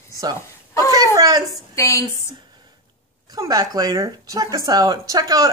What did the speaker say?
So, okay, friends. Thanks. Come back later. Check us out. Check out